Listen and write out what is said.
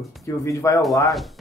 Que o vídeo vai ao ar.